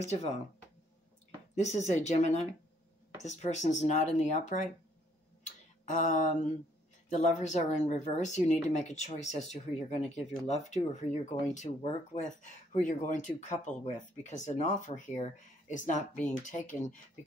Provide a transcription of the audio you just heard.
First of all, this is a Gemini. This person's not in the upright. The Lovers are in reverse. You need to make a choice as to who you're going to give your love to or who you're going to work with, who you're going to couple with, because an offer here is not being taken.